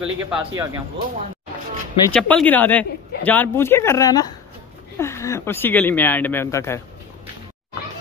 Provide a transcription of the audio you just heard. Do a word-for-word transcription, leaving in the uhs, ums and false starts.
गली के पास ही आ गया हूँ। मेरी चप्पल गिरा दे, जान पूछ के कर रहा है ना। उसी गली में एंड में उनका घर।